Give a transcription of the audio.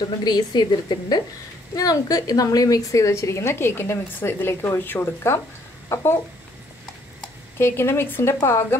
ഒന്ന് ഗ്രീസ് ചെയ്തെടുത്തിട്ടുണ്ട്. ഇനി നമുക്ക് നമ്മൾ ഈ മിക്സ് ചെയ്ത് വെച്ചിരിക്കുന്ന കേക്കിന്റെ മിക്സ് ഇതിലേക്ക് ഒഴിച്ചു കൊടുക്കാം. അപ്പോൾ കേക്കിന്റെ മിക്സിന്റെ പാകം